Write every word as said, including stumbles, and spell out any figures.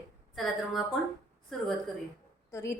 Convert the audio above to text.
चला तर मग आपण सुरुवात करूया. तर.